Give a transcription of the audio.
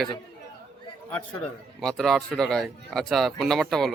আছে। 800 টাকা। মাত্র 800 টাকায়। আচ্ছা, ফোন নাম্বারটা বলো।